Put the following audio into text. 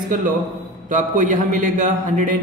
कर लो तो आपको यहाँ मिलेगा 100।